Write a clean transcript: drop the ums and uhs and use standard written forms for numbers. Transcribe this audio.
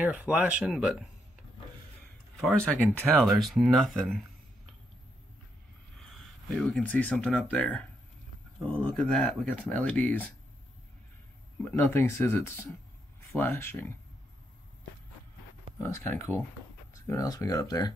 Here flashing, but as far as I can tell, there's nothing. Maybe we can see something up there. Oh, look at that. We got some LEDs. But nothing says it's flashing. Oh, that's kind of cool. Let's see what else we got up there.